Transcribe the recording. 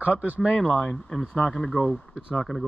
Cut this main line and it's not going to go.